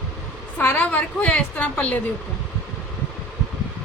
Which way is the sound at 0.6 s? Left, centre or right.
Centre.